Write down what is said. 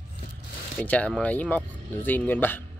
Tình trạng máy móc zin nguyên bản.